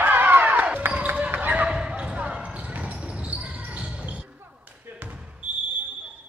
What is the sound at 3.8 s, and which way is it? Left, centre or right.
Basketball bounce, centre.